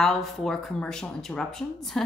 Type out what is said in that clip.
Allow for commercial interruptions.